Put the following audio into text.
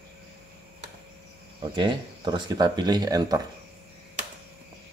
Oke, terus kita pilih enter.